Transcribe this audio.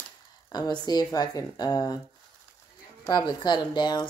I'm going to see if I can probably cut them down.